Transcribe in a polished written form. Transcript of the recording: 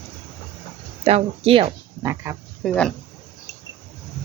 เต้าเจี้ยวนะครับเพื่อน